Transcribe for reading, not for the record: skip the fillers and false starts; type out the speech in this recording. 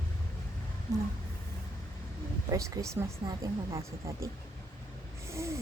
No. First Christmas natin, wala si Daddy.